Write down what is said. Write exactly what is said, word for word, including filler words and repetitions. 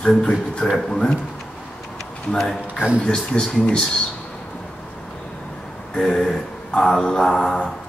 Δεν του επιτρέπουν να κάνει βιαστικές κινήσεις. Ε, αλλά.